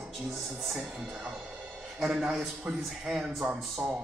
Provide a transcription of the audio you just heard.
Jesus had sent him to help. Ananias put his hands on Saul.